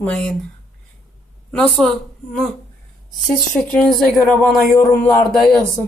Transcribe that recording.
Nasıl? Siz fikrinize göre bana yorumlarda yazın.